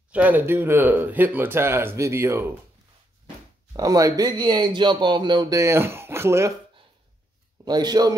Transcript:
Trying to do the hypnotized video. I'm like, Biggie ain't jump off no damn cliff. Like, show me.